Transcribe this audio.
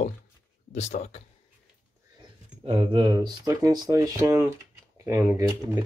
The stock. The stock installation can get a bit